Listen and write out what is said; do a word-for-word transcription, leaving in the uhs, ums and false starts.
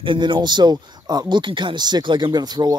And then also uh, looking kind of sick, like I'm gonna throw up.